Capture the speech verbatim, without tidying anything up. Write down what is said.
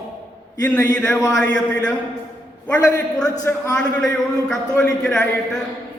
ഇന്ന് ഈ ദേവാലയത്തിൽ വളരെ കുറച്ച് ആളുകളെ ഉള്ളൂ കത്തോലിക്കരായിട്ട്.